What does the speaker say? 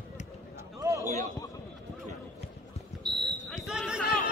오야. 오케이.